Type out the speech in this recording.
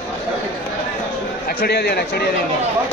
100 টাকা দিন, 100 টাকা দিন।